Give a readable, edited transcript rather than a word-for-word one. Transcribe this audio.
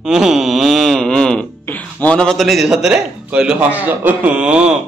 ମୌନ ବ୍ରତ ନେଇଛୁ ସତରେ? କହିଲୁ ହସ।